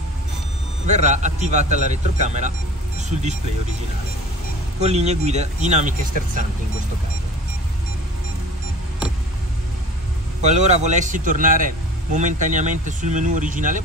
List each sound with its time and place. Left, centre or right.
0.8 s speech: centre
4.7 s speech: centre
10.4 s speech: centre